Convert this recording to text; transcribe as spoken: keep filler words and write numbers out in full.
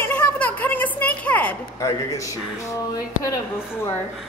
In half without cutting a snake head. All right, go get shears. Well, we could have before.